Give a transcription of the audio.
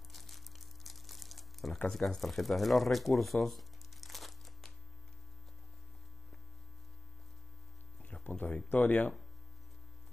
Son las clásicas tarjetas de los recursos. Los puntos de victoria.